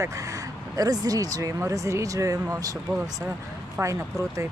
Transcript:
Так розріджуємо, розріджуємо, щоб було все файно, круто і